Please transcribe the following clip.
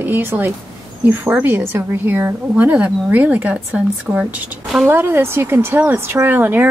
Easily. Euphorbias over here, one of them really got sun scorched. A lot of this, you can tell it's trial and error.